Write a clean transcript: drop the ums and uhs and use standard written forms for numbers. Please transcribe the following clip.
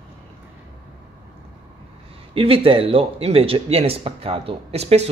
Il vitello invece viene spaccato e spesso